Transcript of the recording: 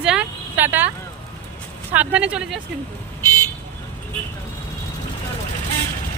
যা, টাটা, সাবধানে চলে যাস কিন্তু।